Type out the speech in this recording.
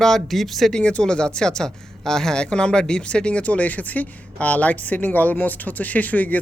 আমরা ডিপ সেটিংয়ে চলে যাচ্ছি। আচ্ছা হ্যাঁ, এখন আমরা ডিপ সেটিংয়ে চলে এসেছি। Light setting almost হচ্ছে শেষ হয়ে গিয়েছে।